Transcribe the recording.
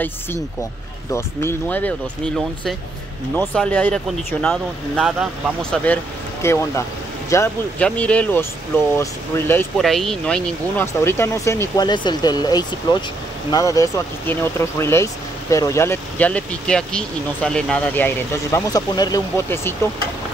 5, 2009 o 2011. No sale aire acondicionado, nada. Vamos a ver qué onda. Ya miré los relays por ahí, no hay ninguno. Hasta ahorita no sé ni cuál es el del AC Clutch, nada de eso. Aquí tiene otros relays, pero ya le piqué aquí y no sale nada de aire. Entonces vamos a ponerle un botecito.